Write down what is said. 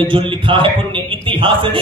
जो लिखा है पुण्य इतिहास।